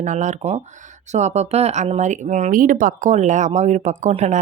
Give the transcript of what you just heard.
நல்லாயிருக்கும். ஸோ அப்பப்போ அந்த மாதிரி வீடு பக்கம் இல்லை, அம்மா வீடு பக்கம்ன்றனால.